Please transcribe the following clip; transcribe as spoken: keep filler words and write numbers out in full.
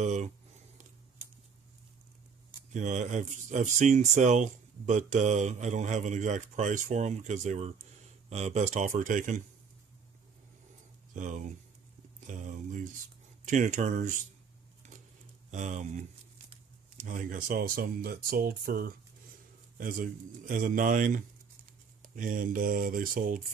Uh, you know, I've I've seen sell, but uh, I don't have an exact price for them because they were uh, best offer taken. So uh, these Tina Turners, um, I think I saw some that sold for as a as a nine, and uh, they sold.